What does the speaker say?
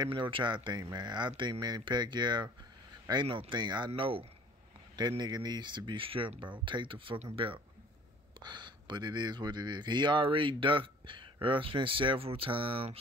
Let me know what y'all think, man. I think Manny Pacquiao ain't no thing. I know that nigga needs to be stripped, bro. Take the fucking belt. But it is what it is. He already ducked Errol Spence several times.